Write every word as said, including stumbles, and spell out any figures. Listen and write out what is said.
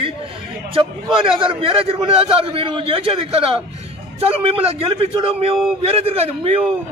చెప్పుకొని అసలు వేరే తిరుగున్నదా సార్ మీరు చేసేది ఇక్కడ? అసలు మిమ్మల్ని గెలిపించడం మేము వేరే తిరగాలి మేము.